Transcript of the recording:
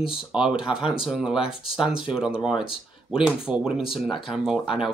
I would have Hansen on the left, Stansfield on the right, William for Williamson in that cam role, and El